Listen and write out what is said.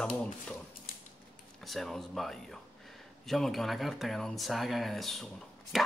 Molto, se non sbaglio. Diciamo che è una carta che non sa cagare nessuno.